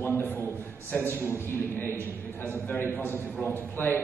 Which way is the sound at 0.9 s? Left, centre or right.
Left.